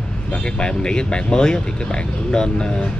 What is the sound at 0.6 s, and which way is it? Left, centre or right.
Speech, left.